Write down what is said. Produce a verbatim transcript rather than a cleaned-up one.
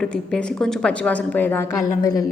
తిప్పేసి కొంచెం పచ్చివాసన పోయేదాకా అల్లం వెల్లుల్లి.